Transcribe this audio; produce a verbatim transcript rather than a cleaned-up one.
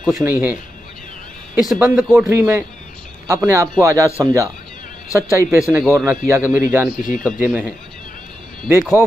कुछ नहीं है। इस बंद कोठरी में अपने आप को आज़ाद समझा, सच्चाई पे इसने गौर न किया कि मेरी जान किसी कब्जे में है। बेखौफ।